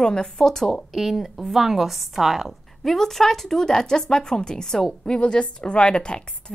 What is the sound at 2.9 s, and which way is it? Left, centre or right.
A woman's voice, centre.